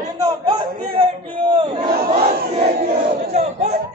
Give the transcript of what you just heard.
Zindabad CITU. Zindabad.